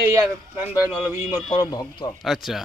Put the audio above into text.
ইয়ার প্রাণ ভাই নলব, ই মোর পরম ভক্ত। আচ্ছা।